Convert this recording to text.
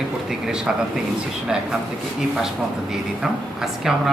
করতে গেলে সাধারণত ইনসিশন এখান থেকে এই পাশ পর্যন্ত দিয়ে দিতাম। আজকে আমরা